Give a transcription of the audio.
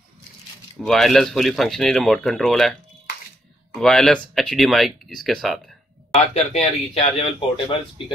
Wireless fully functioning remote control है, wireless HD mic इसके साथ है। बात करते हैं rechargeable portable speaker.